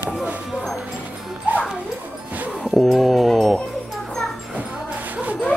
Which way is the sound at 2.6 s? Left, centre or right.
Centre.